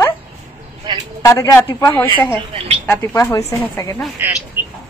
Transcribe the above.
তাত এতিয়া ৰাতিপুৱা হৈছেহে, ৰাতিপুৱা হৈছেহে চাগে ন?